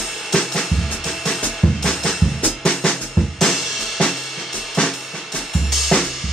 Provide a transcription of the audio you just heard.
(no speech)